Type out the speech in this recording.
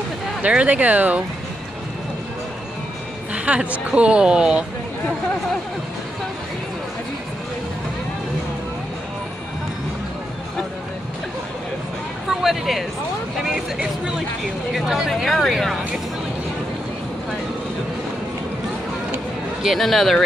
There they go. That's cool. For what it is. I mean, it's really cute. It's on the area. It's really cute. Getting another.